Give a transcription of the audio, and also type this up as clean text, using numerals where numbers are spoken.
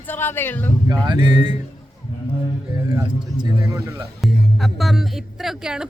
അതേ ഉള്ളൂ. കാല് സ്റ്റിച്ച് ചെയ്തത് കൊണ്ടുള്ള. അപ്പം ഇത്രയൊക്കെയാണ്.